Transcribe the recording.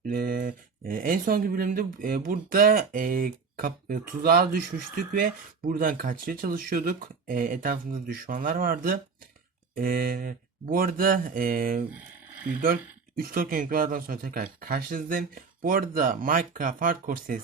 En sonki bölümde burada tuzağa düşmüştük ve buradan kaçmaya çalışıyorduk. Etrafında düşmanlar vardı. Bu arada 4 3-4 günlük sonra tekrar karşınızdayım. Bu arada Minecraft Hardcore serisi.